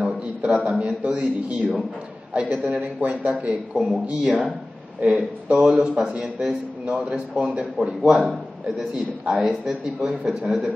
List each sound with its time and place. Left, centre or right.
0.0 s a sound: right
0.7 s a man's voice: right
3.7 s a man's voice: centre
4.3 s speech: centre
5.0 s a man's voice: centre